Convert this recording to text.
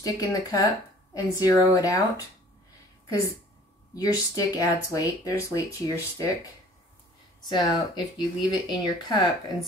Stick in the cup and zero it out, because your stick adds weight. There's weight to your stick. So if you leave it in your cup and